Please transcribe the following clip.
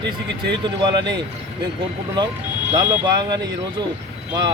ఆర్టీసీకి చేయూతనివ్వాలని మేము కోరుకుంటున్నాం. దానిలో భాగంగానే ఈరోజు మా